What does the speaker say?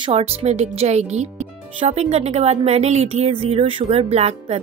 Shorts में दिख जाएगी। शॉपिंग करने के बाद मैंने ली थी ये zero sugar black.